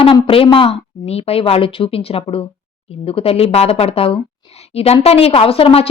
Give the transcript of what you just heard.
ప్రేమ నీపై వాళ్ళు చూపించినప్పుడు ఎందుకు తల్లి బాధపడతావు? ఇదంతా నీకు అవసరమా?